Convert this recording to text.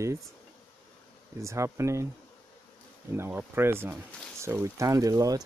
It is happening in our presence. So we thank the Lord.